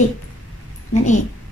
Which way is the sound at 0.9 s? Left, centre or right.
Left.